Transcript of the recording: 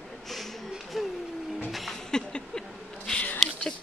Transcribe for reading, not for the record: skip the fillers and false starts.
Check.